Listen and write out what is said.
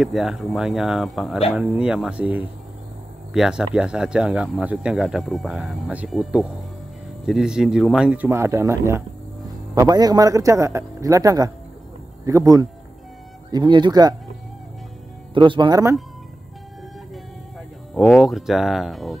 Ya, rumahnya Bang Arman ini ya masih biasa-biasa aja, nggak, maksudnya nggak ada perubahan, masih utuh. Jadi di sini di rumah ini cuma ada anaknya. Bapaknya kemana kerja, Kak? Di ladang kah? Di kebun. Ibunya juga. Terus Bang Arman? Oh, kerja.